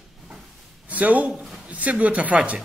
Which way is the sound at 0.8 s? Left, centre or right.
Right.